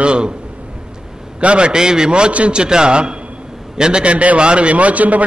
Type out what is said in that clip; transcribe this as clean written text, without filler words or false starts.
కాబట్టి విమోచించుట, ఎందుకంటే వారు విమోచింపబడి.